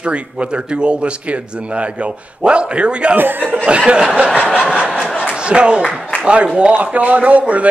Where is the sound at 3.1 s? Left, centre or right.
Right.